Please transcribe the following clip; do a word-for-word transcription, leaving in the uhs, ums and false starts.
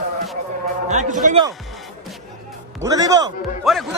হ্যাঁ, কিছু কইব? ঘুরে দিব? ওরে ঘুরে।